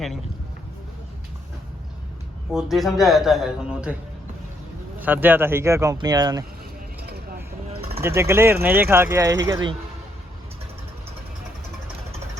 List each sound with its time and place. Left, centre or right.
2.5 s speech: centre
4.9 s speech: centre
7.0 s vehicle: right
7.7 s a sound: centre
8.0 s speech: centre